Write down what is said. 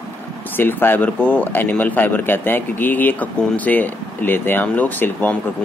Silk fibre को animal fibre कहते हैं क्योंकि ये ककून से लेते हैं हम लोग, silk worm cocoon.